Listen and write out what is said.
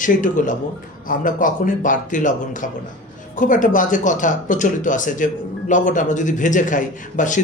সেইটুকু লবণ। আমরা কখনোই বাড়তি লবণ খাবো না। খুব একটা বাজে কথা প্রচলিত আছে যে লবণটা আমরা যদি ভেজে খাই বা।